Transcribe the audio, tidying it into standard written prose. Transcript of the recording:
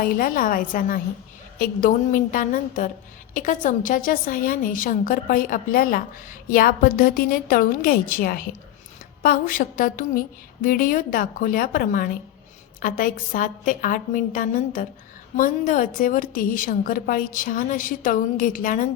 लावायचा नाही. 1-2 मिनिटांनंतर एका चमच्याच्या साहाय्याने शंकरपाळी आपल्याला या पद्धतीने तळून घ्यायची आहे. पाहू शकता तुम्ही व्हिडिओत दाखवल्याप्रमाणे. आता एक 7 ते 8 मिनिटांनंतर मंद आचेवरती ही शंकरपाळी छान अशी तळून घेतल्यानंतर.